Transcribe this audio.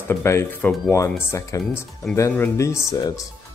The bake for 1 second and then release it.